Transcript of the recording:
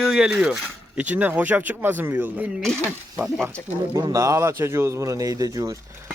Geliyor. İçinden hoşaf çıkmasın bir yolda. Bilmiyorum. Bak bak. Bunu ne alacağız, bunu ne edeceğiz?